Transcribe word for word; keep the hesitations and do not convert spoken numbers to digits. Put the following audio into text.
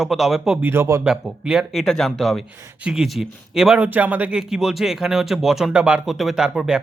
পদ অব্যাপ্য, বিধপদ ব্যাপ্য। ক্লিয়ার? এটা জানতে হবে, শিখিয়েছি। এবার হচ্ছে আমাদেরকে কি বলছে, এখানে হচ্ছে বচনটা বার করতে হবে, তারপর।